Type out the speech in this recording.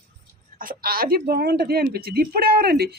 అసలు అది బాగుంటుంది అనిపించింది. ఇప్పుడు ఎవరండి?